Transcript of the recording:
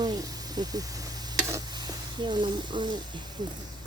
อย เคี่ยวน้ำอ้อย